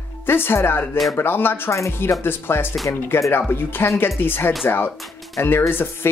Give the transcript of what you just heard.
This head out of there, but I'm not trying to heat up this plastic and get it out, but you can get these heads out, and there is a